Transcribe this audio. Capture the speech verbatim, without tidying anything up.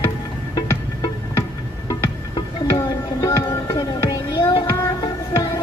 Come on, come on, turn the radio on. It's